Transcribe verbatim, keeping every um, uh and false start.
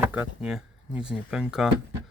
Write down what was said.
Delikatnie, nic nie pęka.